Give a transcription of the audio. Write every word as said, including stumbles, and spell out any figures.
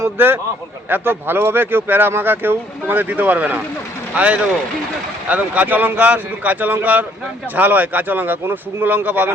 মধ্যে এত ভালোভাবে কেউ প্যারা মাখা কেউ তোমাদের দিতে পারবে না। আর এই দেখো একদম কাঁচা লঙ্কা, শুধু কাঁচা লঙ্কার ঝাল হয়, কাঁচা লঙ্কা, কোনো শুকনো লঙ্কা পাবে।